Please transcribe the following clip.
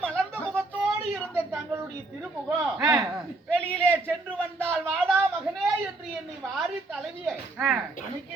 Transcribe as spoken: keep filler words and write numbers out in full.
மலர்ந்த முகத்தோடு இருந்த தங்களுடைய திருமுகம் வெளியிலே சென்று வந்தால் வாடா மகனே என்று என்னை வாரி தலைவியை அணைக்க.